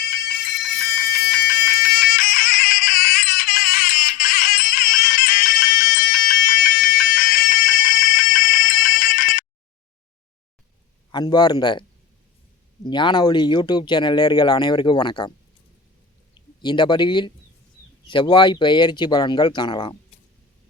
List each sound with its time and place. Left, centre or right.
0.0 s music: left
11.1 s speech: centre
16.6 s speech: centre